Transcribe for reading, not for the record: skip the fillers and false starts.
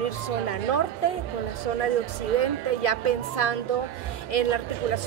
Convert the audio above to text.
Zona norte con la zona de occidente, ya pensando en la articulación.